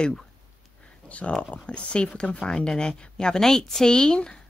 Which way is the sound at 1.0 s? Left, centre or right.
Left.